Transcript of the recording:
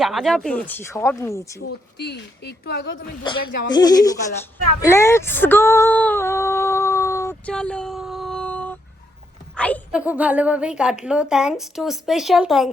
যা যা পেয়েছি সব নিয়েছি। সত্যি, একটু আগেও তুমি দু ব্যাগ জামা কাপড় নিয়ে ঢোকালা। Let's go, চলো। আই তো খুব ভালোভাবেই কাটলো। Thanks to special thanks.